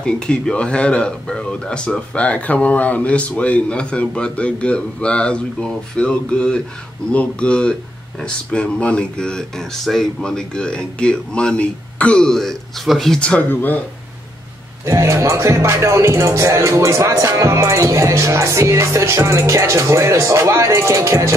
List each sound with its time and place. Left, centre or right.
0.0 s speech: centre
13.5 s speech: left
14.9 s music: right